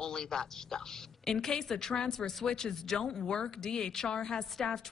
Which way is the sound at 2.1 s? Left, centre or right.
Centre.